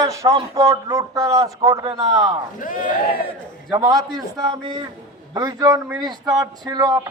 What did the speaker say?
সম্পদ লুটতরাজ করবে না। জামাত ইসলামীর দুইজন মিনিস্টার ছিল।